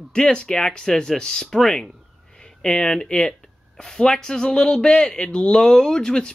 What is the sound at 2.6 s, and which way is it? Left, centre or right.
A man's voice, centre.